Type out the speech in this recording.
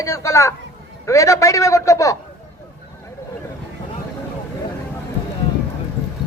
చేసుకోవాలా? నువ్వేదో బయట పోయి కొట్టుకోపో.